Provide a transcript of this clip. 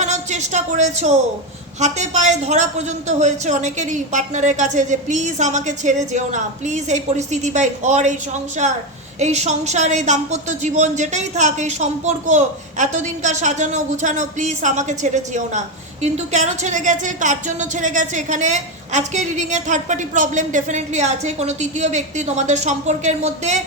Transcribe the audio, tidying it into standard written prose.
চেষ্টা করেছো, হাতে পায়ে ধরা পর্যন্ত হয়েছে অনেকেরই পার্টনারের কাছে যে প্লিজ আমাকে ছেড়ে যেও না, প্লিজ এই পরিস্থিতি বা এই ঘর, এই সংসার, এই দাম্পত্য জীবন যেটাই থাক, এই সম্পর্ক এতদিনকার সাজানো গুছানো, প্লিজ আমাকে ছেড়ে যেও না। কিন্তু কেন ছেড়ে গেছে, কার জন্য ছেড়ে গেছে? এখানে আজকে রিডিংয়ে third party problem definitely আছে, কোনো তৃতীয় ব্যক্তি তোমাদের সম্পর্কের মধ্যে।